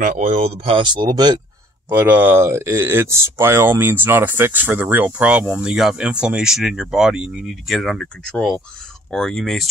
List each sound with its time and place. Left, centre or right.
0.7 s speech: right
1.1 s speech: right
1.9 s speech: right; by 9.7 s centre